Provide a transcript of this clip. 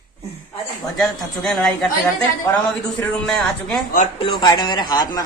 बहुत ज्यादा थक चुके हैं लड़ाई करते करते, और हम अभी दूसरे रूम में आ चुके हैं। और पिलो फाइट मेरे हाथ में।